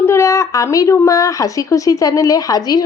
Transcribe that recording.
বন্ধুরা, আমি রুমা হাসি খুশি চ্যানেলে হাজির।